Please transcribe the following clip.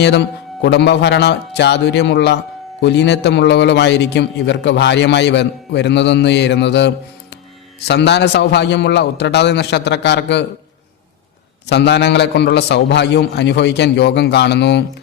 കുടുംബഭരണ ചാതുര്യമുള്ള കുലീനത്വമുള്ളവളുമായിരിക്കും ഇവർക്ക് ഭാര്യമായി വരുന്നതെന്ന് ചേരുന്നത്. സന്താന സൗഭാഗ്യമുള്ള ഉത്രട്ടാതി നക്ഷത്രക്കാർക്ക് സന്താനങ്ങളെ കൊണ്ടുള്ള സൗഭാഗ്യവും അനുഭവിക്കാൻ യോഗം കാണുന്നു.